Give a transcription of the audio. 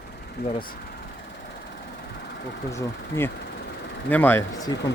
Зараз покажу. Ні, немає. В цій.